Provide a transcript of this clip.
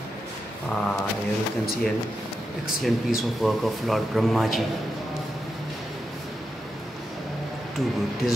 Here you can see an excellent piece of work of Lord Brahmaji. Too good. This